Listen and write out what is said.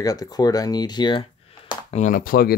I got the cord I need here. I'm going to plug it.